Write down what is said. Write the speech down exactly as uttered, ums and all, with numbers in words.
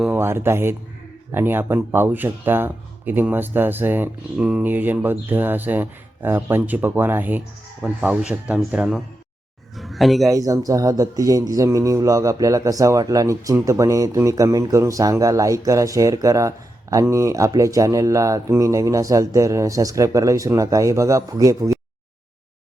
वाढत आहेत आणि आपण पाहू शकता किती मस्त असं नियोजनबद्ध असं अ, पंचपक्वान्न आहे. आपण पाहू शकता मित्रांनो. आणि गाईज, आमचा हा दत्त जयंतीचा मिनी व्लॉग आपल्याला कसा वाटला निश्चिंतपणे तुम्ही कमेंट करून सांगा. लाईक करा, शेअर करा आणि आपल्या चॅनलला तुम्ही नवीन असाल तर सबस्क्राईब करायला विसरू नका. हे बघा, फुगे फुगे.